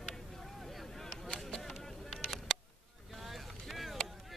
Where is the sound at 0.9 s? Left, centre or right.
Centre.